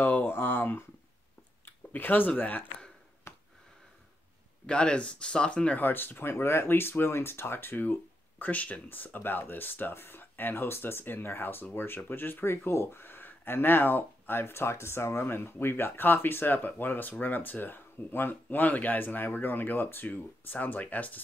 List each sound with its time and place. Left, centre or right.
0.0 s speech: left
1.9 s speech: left
3.3 s a sound: left
4.6 s speech: centre
5.8 s speech: left